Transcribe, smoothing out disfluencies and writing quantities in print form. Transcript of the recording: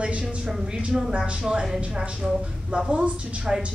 From regional, national, and international levels to try to